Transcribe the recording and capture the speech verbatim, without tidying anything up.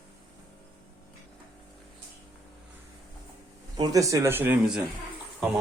Burada isə yerləşir evimizin.